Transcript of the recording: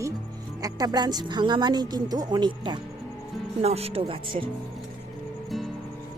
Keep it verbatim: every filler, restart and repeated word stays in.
একটা ব্রাঞ্চ ভাঙা মানেই কিন্তু অনেকটা নষ্ট গাছের।